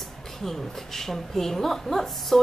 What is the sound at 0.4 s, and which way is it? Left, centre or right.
Speech, centre.